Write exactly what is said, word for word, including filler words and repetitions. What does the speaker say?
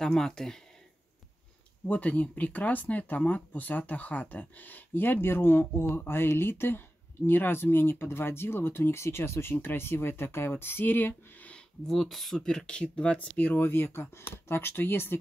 Томаты. Вот они, прекрасные томат Пузата Хата. Я беру у Аэлиты, ни разу меня не подводила. Вот у них сейчас очень красивая такая вот серия. Вот супер кит двадцать первого века. Так что если